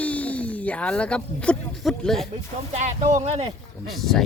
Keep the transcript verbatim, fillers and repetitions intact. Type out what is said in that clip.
เอาละครับฟุดฟุดเลย บึกชมแจโต้งแล้วนี่ ผมใส่